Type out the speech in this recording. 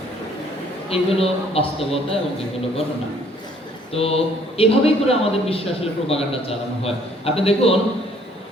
এই হলো বাস্তবতা এবং এই হলো ঘটনা। তো এভাবেই করে আমাদের বিশ্বে আসলে প্রোপাগান্ডা চালানো হয়। আপনি দেখুন।